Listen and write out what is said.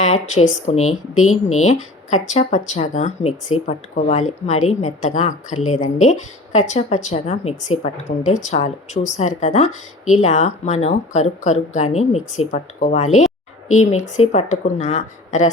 Add చేసుకుని దీన్ని కచ్చా పచ్చాగా mixie పట్టుకోవాలి. మరీ మెత్తగా అక్కర్లేదండి, కచ్చా పచ్చాగా మిక్సీ పట్టుకుంటే చాలు. చూసారు కదా, ఇలా మనం కరుగ్గానే మిక్సీ పట్టుకోవాలి. ఈ మిక్సీ పట్టుకున్న.